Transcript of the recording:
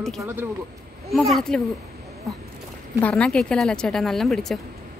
അമ്മ വെള്ളത്തിൽ പോകും. പറഞ്ഞാൽ കേൾക്കലല്ല ചേട്ടാ, നല്ല പിടിച്ചോ.